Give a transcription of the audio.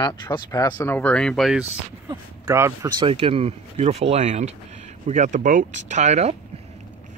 Not trespassing over anybody's godforsaken beautiful land. We got the boat tied up.